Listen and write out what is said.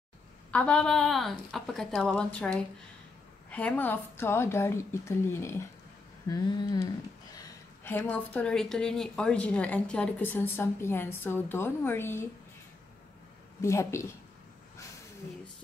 Abang-abang, apa kata abang-abang try Hammer of Thor dari Italy ni? Hammer of Thor dari Italy ni original and tiada kesan sampingan. So don't worry, be happy.